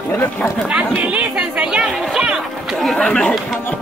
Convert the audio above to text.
Tranquilícense ya, muchachos.